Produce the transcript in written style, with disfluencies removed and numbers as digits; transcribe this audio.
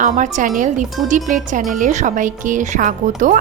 আমার চ্যানেল দি foodie plate চ্যানেলে সবাইকে স্বাগত।